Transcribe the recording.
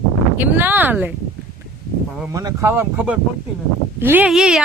એમ ના હાલે. હવે મને ખાવામાં ખબર પડતી નથી. લે એ.